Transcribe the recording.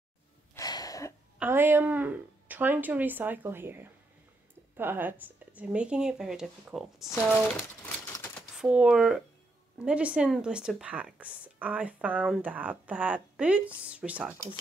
I am trying to recycle here, but they're making it very difficult. So for medicine blister packs, I found out that Boots recycles.